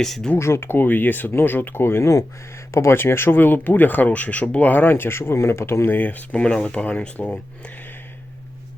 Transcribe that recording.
Двохжовткові, є одножовткові. Ну, побачимо, якщо вилуп буде хороший, щоб була гарантія, щоб ви мене потім не вспоминали поганим словом.